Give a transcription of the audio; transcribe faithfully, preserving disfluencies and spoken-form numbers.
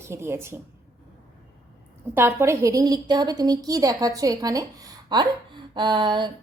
দিয়েছি। তারপরে হেডিং লিখতে হবে, তুমি কি দেখাচ্ছ এখানে আর।